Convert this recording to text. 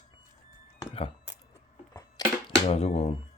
자, 그래가지고.